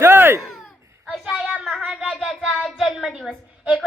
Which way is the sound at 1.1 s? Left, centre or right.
Centre.